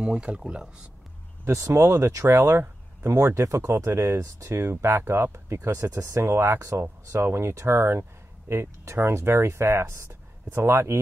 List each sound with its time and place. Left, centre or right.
0.0 s speech: centre
1.4 s speech: right
1.8 s speech: right
3.4 s speech: right
4.2 s speech: right
4.6 s speech: right
6.2 s speech: right
7.2 s speech: right
10.0 s speech: right